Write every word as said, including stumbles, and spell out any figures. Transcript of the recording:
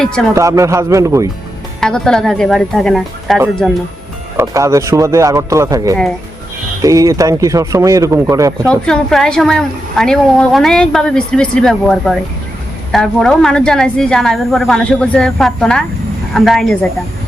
ইচ্ছা মতো। তা আপনার হাজবেন্ড কই? আগরতলা থাকে, বাড়ি থাকে না কাজের জন্য। কাজের সুবাদে আগরতলা থাকে। হ্যাঁ। তো এই তাই কি সবসময় এরকম করে আপনার সাথে? সব সময়, প্রায় সময়, মানে অনেকভাবে বিশ্রী বিশ্রী ব্যবহার করে। তারপরেও মানুষ জানাইছি, জানাবার পরে মানুষও বলছে পারতো না, আমরা আইনে যেতাম।